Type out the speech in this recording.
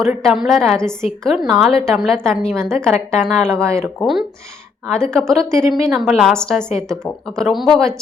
1 tumbler அரிசிக்கு 4 tumbler தண்ணி வந்து கரெக்டான அளவாக இருக்கும். அதுக்கப்புறம் திரும்பி நம்ம லாஸ்ட்டாக சேர்த்துப்போம். இப்போ ரொம்ப.